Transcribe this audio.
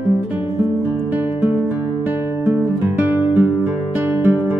(no speech)